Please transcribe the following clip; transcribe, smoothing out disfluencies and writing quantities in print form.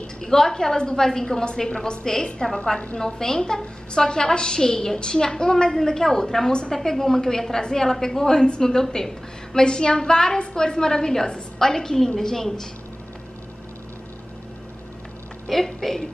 Igual aquelas do vasinho que eu mostrei pra vocês, que tava R$ 4,90, só que ela cheia. Tinha uma mais linda que a outra. A moça até pegou uma que eu ia trazer, ela pegou antes, não deu tempo. Mas tinha várias cores maravilhosas. Olha que linda, gente. Perfeito.